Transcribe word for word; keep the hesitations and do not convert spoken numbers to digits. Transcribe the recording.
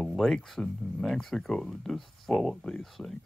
Lakes in New Mexico are just full of these things.